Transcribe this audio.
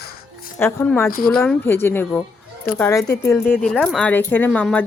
এখন মাছগুলো আমি ভেজে নেব। তো কড়াইতে তেল দিয়ে দিলাম। আর এখানে মামার।